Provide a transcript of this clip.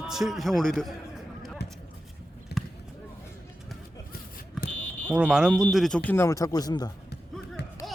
7 형우 리드. 오늘 많은 분들이 족진남을 찾고 있습니다.